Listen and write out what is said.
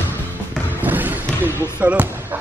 Quel gros salope.